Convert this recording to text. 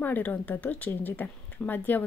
ಮಾಡಿರುವಂಥದ್ದು ಚೇಂಜ್ ಇದೆ. ಮಧ್ಯ.